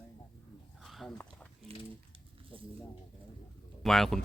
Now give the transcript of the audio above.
มาคุณ